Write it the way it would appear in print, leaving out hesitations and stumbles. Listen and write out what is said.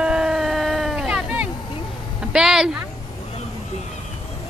Ampel!